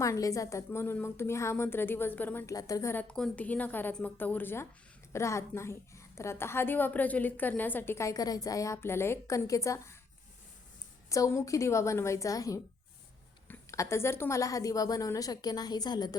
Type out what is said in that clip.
मानले जातात. म्हणून मग तुम्ही हा मंत्र दिवसभर म्हटला तर घरात कोणतीही नकारात्मकता ऊर्जा राहत नाही. तर आता हा दिवा प्रज्वलित करण्यासाठी काय करायचं आहे, आपल्याला एक कणकेचा चौमुखी दिवा बनवायचा आहे. आता जर तुम्हाला हा दिवा बनवणं शक्य नाही झालं तर